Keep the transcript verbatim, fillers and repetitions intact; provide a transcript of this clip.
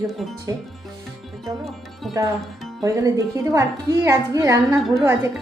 করছে। তো চলো ওটা হয়ে গেলে দেখিয়ে দেবো। আর কি আজকে রান্না হলো আজকে।